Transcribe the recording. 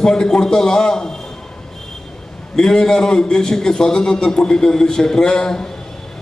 Party ಕೊಡ್ತಲ್ಲ, ನೀವೇನಾದ್ರು ದೇಶಕ್ಕೆ ಸ್ವಾತಂತ್ರ್ಯ ತಂದ್ಕೊಟ್ಟಿದ್ದೀರಿ ಶೆಟ್ರೆ?